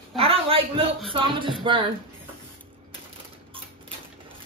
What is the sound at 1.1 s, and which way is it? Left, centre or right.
Music, centre.